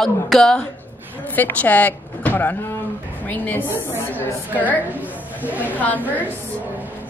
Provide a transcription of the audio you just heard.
Fit check. Hold on. Wearing this skirt, my Converse.